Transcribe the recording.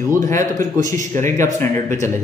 मौजूद है तो फिर कोशिश करें कि आप स्टैंडर्ड पे चले।